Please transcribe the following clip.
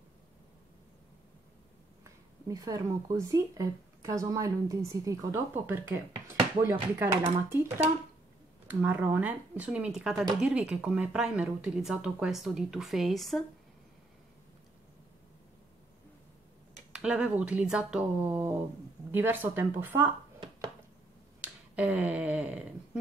Mi fermo così e casomai lo intensifico dopo perché voglio applicare la matita marrone. Mi sono dimenticata di dirvi che come primer ho utilizzato questo di Too Faced. L'avevo utilizzato diverso tempo fa.